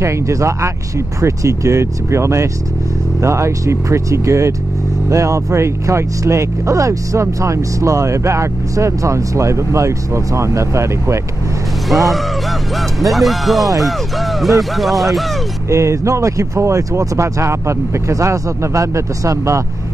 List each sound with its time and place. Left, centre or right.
0.0 s speech: right
11.9 s speech: centre
15.7 s speech: right